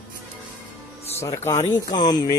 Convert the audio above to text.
सरकारी काम में।